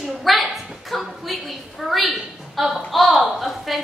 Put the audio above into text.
Rent completely free of all offensive.